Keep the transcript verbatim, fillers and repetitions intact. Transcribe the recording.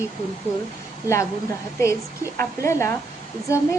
ही हुरहुर लागून राहतेच की आपल्याला जमेल.